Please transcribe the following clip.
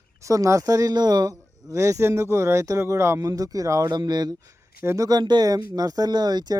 So నర్సరీలో వేసేందుకు రైతులు కూడా ముందుకు రావడం లేదు. ఎందుకంటే నర్సరీలో ఇచ్చే.